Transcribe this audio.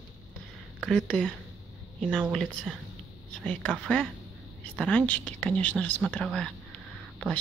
Крытые и на улице свои кафе, ресторанчики, конечно же, смотровая площадка.